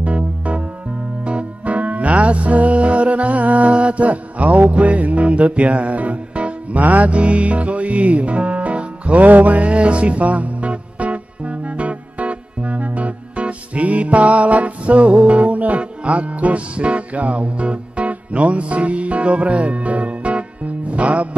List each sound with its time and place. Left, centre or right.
0.0 s music: right
7.2 s music: right